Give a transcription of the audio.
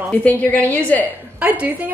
You think you're gonna use it? I do think